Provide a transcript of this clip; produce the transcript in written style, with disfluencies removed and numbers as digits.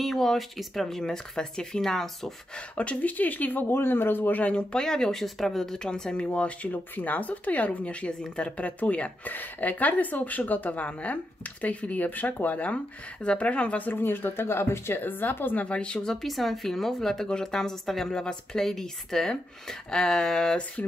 Miłość i sprawdzimy kwestię finansów. Oczywiście, jeśli w ogólnym rozłożeniu pojawią się sprawy dotyczące miłości lub finansów, to ja również je zinterpretuję. Karty są przygotowane, w tej chwili je przekładam. Zapraszam Was również do tego, abyście zapoznawali się z opisem filmów, dlatego że tam zostawiam dla Was playlisty z filmami.